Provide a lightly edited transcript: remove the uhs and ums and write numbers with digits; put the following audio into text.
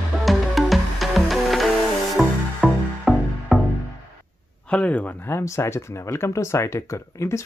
Hello everyone, I am Sai Chaitanya. Welcome to Sai Tech Guru. In this